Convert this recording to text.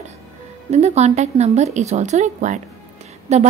Then the contact number is also required. The